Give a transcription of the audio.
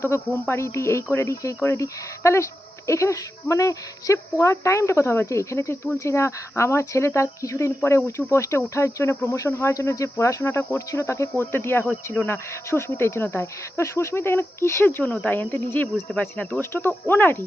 তোকে ঘুম পাড়িয়ে দিই, এই করে দিই, সেই করে দিই। তাহলে এখানে মানে সে পড়ার টাইমটা কোথাও পাচ্ছে? এখানে সে তুলছে না, আমার ছেলে তার কিছুদিন পরে উঁচু পোস্টে ওঠার জন্য, প্রমোশন হওয়ার জন্য যে পড়াশোনাটা করছিল তাকে করতে দেওয়া হচ্ছিল না, সুস্মিতা এর জন্য দায়ী। তো সুস্মিতা এখানে কিসের জন্য দায়ী আমি তো নিজেই বুঝতে পারছি না, দোষটা তো ওনারই।